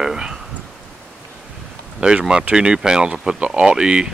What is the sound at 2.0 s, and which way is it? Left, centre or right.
Speech, centre.